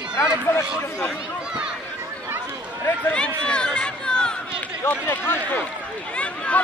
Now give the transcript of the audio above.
Franek, zobacz, ręce rozłóżcie. Piotrek, Mirku.